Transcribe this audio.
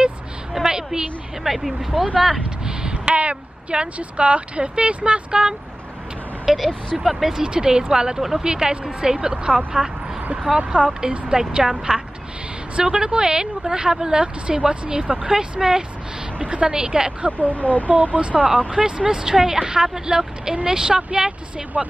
It might have been before that. Joanne's just got her face mask on. It is super busy today as well. I don't know if you guys can see, but the car park is like jam-packed. So we're going to go in, we're going to have a look to see what's new for Christmas, because I need to get a couple more baubles for our Christmas tree. I haven't looked in this shop yet to see what